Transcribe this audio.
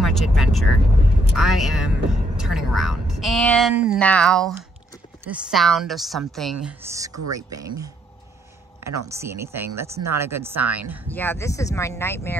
Much adventure. I am turning around. And now the sound of something scraping. I don't see anything. That's not a good sign. Yeah, this is my nightmare.